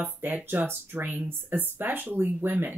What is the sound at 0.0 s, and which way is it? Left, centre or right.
Speech, right.